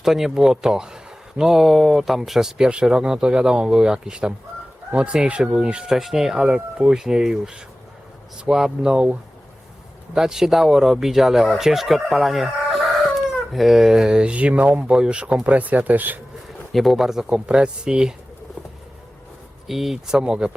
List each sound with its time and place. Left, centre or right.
0.0 s speech: centre
10.2 s speech: centre; by 16.2 s right
16.7 s speech: centre
17.2 s speech: centre
19.6 s speech: centre